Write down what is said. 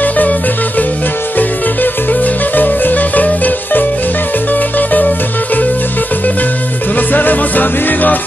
Solo seremos amigos.